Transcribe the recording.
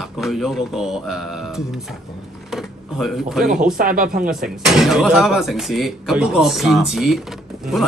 過去咗嗰個知點殺㗎？去一個好 cyberpunk 嘅城市，由嗰個沙巴城市，咁嗰個騙子本來。